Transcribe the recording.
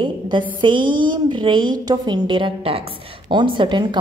The same rate of indirect tax on certain.